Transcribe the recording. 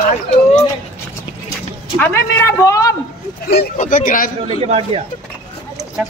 अबे मेरा बॉम्ब। अबे किराए पे लेके भाग गया।